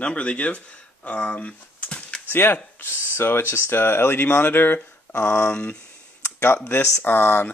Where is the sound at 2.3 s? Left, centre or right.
Left.